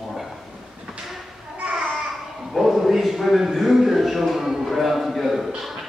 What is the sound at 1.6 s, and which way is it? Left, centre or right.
Babbling, right.